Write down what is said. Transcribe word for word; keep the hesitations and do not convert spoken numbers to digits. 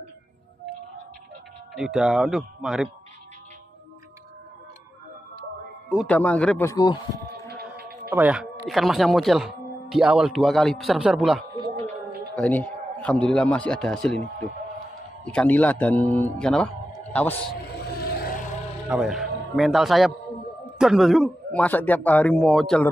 Ini udah, aduh, maghrib. Udah maghrib bosku. Apa ya? Ikan masnya mocel di awal dua kali, besar-besar pula. Nah ini alhamdulillah masih ada hasil ini tuh. Ikan nila dan ikan apa? Tawes. Apa ya? Mental saya dan bosku, masak tiap hari mocel.